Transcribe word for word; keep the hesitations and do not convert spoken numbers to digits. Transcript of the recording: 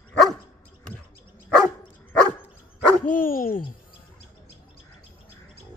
Woo.